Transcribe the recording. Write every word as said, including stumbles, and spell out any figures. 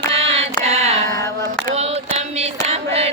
જાવ. બહુ તમે સાંભળી.